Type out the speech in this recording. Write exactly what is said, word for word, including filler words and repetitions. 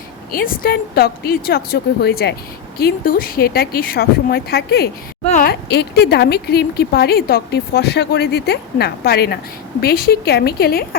Instant ত্বকটি চকচকে হয়ে যায়। কিন্তু সেটা কি সবসময় থাকে? বা একটি দামি ক্রিম কি পারে ত্বকটি ফর্সা করে দিতে? না, পারে না। বেশি কেমিক্যালে।